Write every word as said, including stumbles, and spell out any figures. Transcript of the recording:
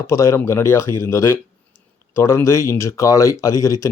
நாற்பதாயிரம் கனஅடியாக இருந்தது. தொடர்ந்து இன்று காலை அதிகரித்த.